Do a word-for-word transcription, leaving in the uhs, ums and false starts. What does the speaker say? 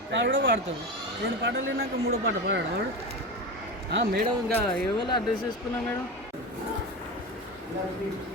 వాడు కూడా పాడతాడు. రెండు పాటలు విన్నాక మూడో పాట పాడాడు వాడు. ఆ, మేడం ఇంకా ఎవరు అడ్రస్ చేసుకున్నా మేడం?